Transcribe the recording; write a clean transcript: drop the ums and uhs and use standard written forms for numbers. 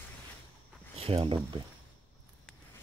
Xir n Rebbi.